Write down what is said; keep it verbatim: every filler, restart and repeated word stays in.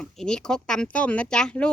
อันนี้ครกตำส้มนะจ๊ะลูก